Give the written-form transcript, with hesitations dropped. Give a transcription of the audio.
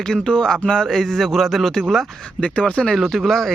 কিন্তু আপনার এই যে গোড়াতে লতিগুলা দেখতে পাচ্ছেন, এই লতিগুলা।